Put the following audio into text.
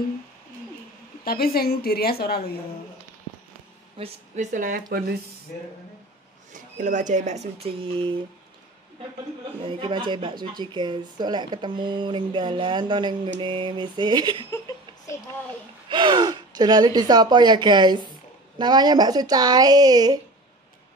Tapi sing dirias ora lho ya. Wis oleh bonus. Iki lho wajah Mbak Suci. Ya iki wajah Mbak Suci, guys. Sok lek ketemu ning dalan atau ning nggone WC. Say hi. Jurnali disapa ya, guys. Namanya Mbak Sucai.